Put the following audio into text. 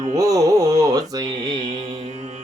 ஓசை.